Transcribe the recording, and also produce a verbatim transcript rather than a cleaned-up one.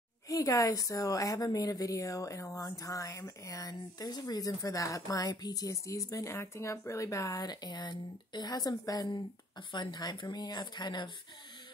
Hey guys, so I haven't made a video in a long time, and there's a reason for that. My P T S D's been acting up really bad, and it hasn't been a fun time for me. I've kind of